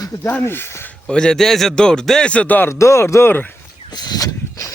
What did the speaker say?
জানি। ওই যে দিয়েছে দৌড়, দিয়েছে দৌড় দৌড় দৌড়।